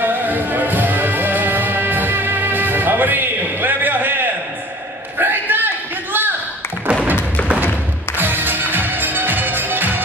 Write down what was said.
חברים, clap your hands! Good luck!